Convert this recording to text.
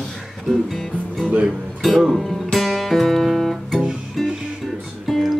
Blue. Blue.